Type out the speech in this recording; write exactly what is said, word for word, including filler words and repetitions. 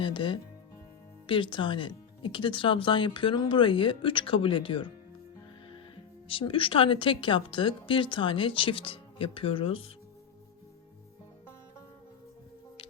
De bir tane ikili trabzan yapıyorum. Burayı üç kabul ediyorum. Şimdi üç tane tek yaptık. Bir tane çift yapıyoruz.